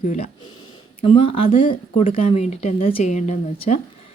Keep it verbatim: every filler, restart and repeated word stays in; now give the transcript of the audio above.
അപ്പോൾ അത് കൊടുക്കാൻ വേണ്ടിയിട്ട് എന്താ ചെയ്യേണ്ടതെന്ന് വെച്ചാൽ.